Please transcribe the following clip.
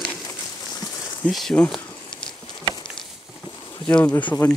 И все. Хотелось бы, чтобы они